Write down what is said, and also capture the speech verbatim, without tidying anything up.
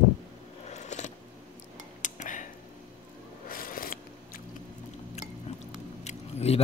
일반.